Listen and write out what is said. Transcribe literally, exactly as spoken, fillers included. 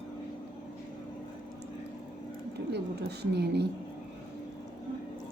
একটু লেবুর রস নিয়ে নিই।